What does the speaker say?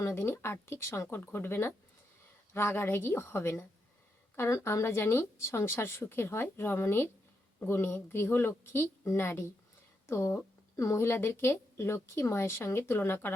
কোনোদিনই আর্থিক সংকট ঘটবে না, রাগারাগি হবে না। কারণ আমরা জানি সংসার সুখের হয় রমণীর গুণে, গৃহলক্ষ্মী নারী। তো মহিলাদেরকে লক্ষ্মী মায়ের সঙ্গে তুলনা করা।